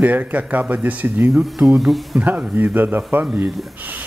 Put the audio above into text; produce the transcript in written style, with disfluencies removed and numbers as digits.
Que acaba decidindo tudo na vida da família.